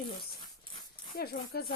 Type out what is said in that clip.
Мінус. Я ж вам казала.